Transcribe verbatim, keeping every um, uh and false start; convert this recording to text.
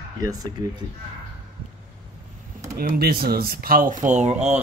Yes, skripsi. And this is powerful.